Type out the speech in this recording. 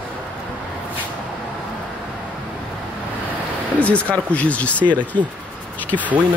Eles riscaram com giz de cera aqui? Acho que foi, né?